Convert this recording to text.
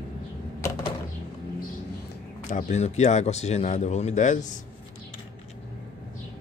Tá abrindo aqui a água oxigenada, volume 10.